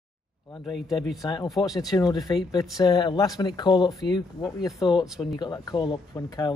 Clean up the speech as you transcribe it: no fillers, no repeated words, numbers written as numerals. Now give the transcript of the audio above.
Well, Andre, debut tonight. Unfortunately, 2-0 defeat, but a last-minute call-up for you. What were your thoughts when you got that call-up when Kyle